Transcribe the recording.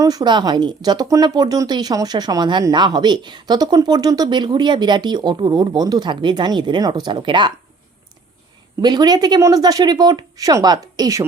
সুরাহা হয়নি। যতক্ষণ না পর্যন্ত এই সমস্যার সমাধান না হবে ততক্ষণ পর্যন্ত বেলঘরিয়া বিরাটি অটো রোড বন্ধ থাকবে, জানিয়ে দিলেন অটো চালকেরা। বেলঘরিয়া থেকে মনোজ দাসের রিপোর্ট, সংবাদ এই সময়।